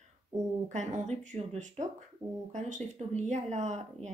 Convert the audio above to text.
وكان en rupture de stock، وكانوا صيفطوه ليا على.